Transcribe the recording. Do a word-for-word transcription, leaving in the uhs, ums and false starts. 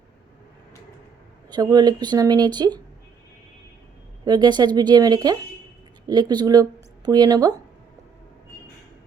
সবগুলো leg piece নামিয়ে নিয়েছি। এবার গ্যাস আঁচ মিডিয়ামে রেখে লেগ পিসগুলো পুড়িয়ে নেব।